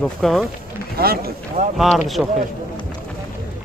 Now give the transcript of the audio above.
Ҳар ду шохе.